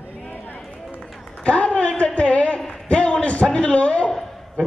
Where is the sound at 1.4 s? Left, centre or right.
Left.